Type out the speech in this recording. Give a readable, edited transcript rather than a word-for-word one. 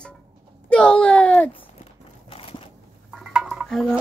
Donuts! I got.